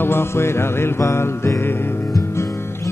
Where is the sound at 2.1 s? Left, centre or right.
Left.